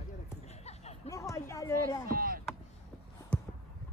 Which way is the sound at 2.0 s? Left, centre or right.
Right.